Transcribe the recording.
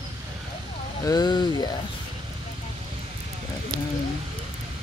Oh, yes.